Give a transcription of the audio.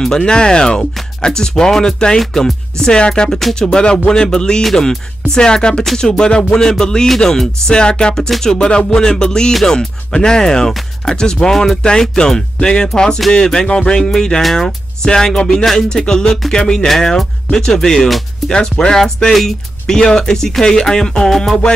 But now, I just wanna thank them. They say I got potential, but I wouldn't believe them. Say I got potential, but I wouldn't believe them. Say I got potential, but I wouldn't believe them. But now, I just wanna thank them. Thinking positive ain't gonna bring me down. Say I ain't gonna be nothing, take a look at me now. Mitchellville, that's where I stay. BLACK, I am on my way.